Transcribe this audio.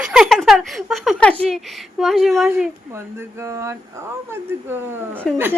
একবার মাসি মাসি মাসি। বন্ধুগণ, ও বন্ধুগণ। শুনছো?